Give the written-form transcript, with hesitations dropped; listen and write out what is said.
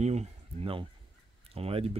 Não. Não é de